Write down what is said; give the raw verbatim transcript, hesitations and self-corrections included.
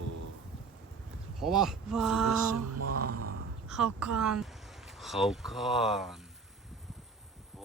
好吧。 Вау. Хаукан. Хаукан.